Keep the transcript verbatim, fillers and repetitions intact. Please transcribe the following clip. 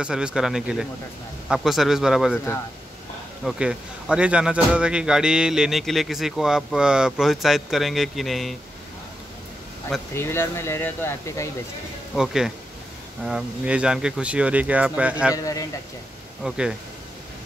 Service कराने के लिए? मोटर्स में। आपको सर्विस बराबर देते हैं? हाँ। ओके, और ये जानना चाहता था कि गाड़ी लेने के लिए किसी को आप प्रोत्साहित करेंगे कि नहीं? थ्री व्हीलर में ले रहे हो तो एपी का ही बेस्ट है। ओके, ये जान के खुशी हो रही है कि आप डीजल वेरिएंट अच्छा है। ओके।